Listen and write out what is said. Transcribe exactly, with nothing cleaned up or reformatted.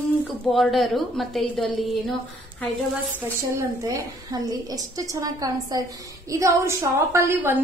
Pink border ಮತ್ತೆ ಇದು ಅಲ್ಲಿ ಏನು ಹೈದರಾಬಾದ್ ಸ್ಪೆಷಲ್ ಅಂತೆ. ಅಲ್ಲಿ ಎಷ್ಟು ಚೆನ್ನಾಗಿ ಕಾಣಿಸ್ತಾ ಇದೆ ಇದು. ಅವ್ರ ಶಾಪ್ ಅಲ್ಲಿ.